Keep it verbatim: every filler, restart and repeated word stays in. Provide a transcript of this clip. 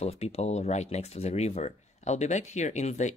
Full of people right next to the river. I'll be back here in the